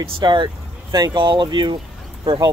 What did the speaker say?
Start. Thank all of you for helping.